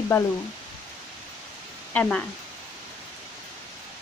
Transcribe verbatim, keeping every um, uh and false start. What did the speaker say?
Ballou. Emma.